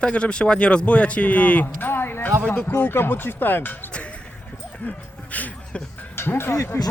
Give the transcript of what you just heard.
Tego, żeby się ładnie rozbujać i... Dawaj do kółka, bo ci w ten.